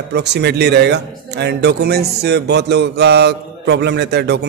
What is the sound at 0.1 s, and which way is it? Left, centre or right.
Speech, right.